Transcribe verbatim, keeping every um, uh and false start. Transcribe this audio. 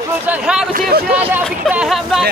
포장하고 싶지 않아. 비가.